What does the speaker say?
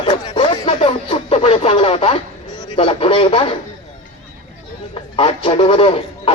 प्रयत्न तर उत्सुकपणे चांगला होता. चला, पुन्हा एकदा 8 चेंडूमध्ये.